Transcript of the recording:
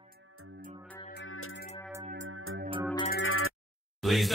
Please.